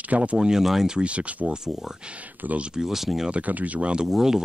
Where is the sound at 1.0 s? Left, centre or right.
Right.